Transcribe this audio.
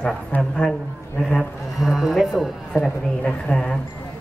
3,000นะครับขอบคุณแม่สุสระบุรีนะครับ